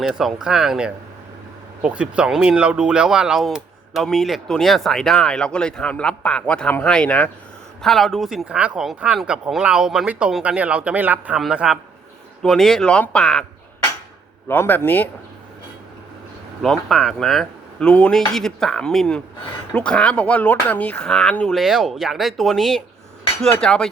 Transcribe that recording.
เนี่ยสองข้างเนี่ย 62 มิลเราดูแล้วว่าเรามีเหล็กตัวเนี้ยใส่ได้ เราก็เลยทำรับปากว่าทำให้นะ ถ้าเราดูสินค้าของท่านกับของเรามันไม่ตรงกันเนี่ยเราจะไม่รับทำนะครับ ตัวนี้ล้อมปาก ล้อมแบบนี้ ล้อมปากนะ รูนี่ 23 มิล ลูกค้าบอกว่ารถนะมีคานอยู่แล้ว อยากได้ตัวนี้ เพื่อจะเอาไป